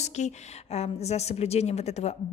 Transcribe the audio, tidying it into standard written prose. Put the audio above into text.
За соблюдением вот этого.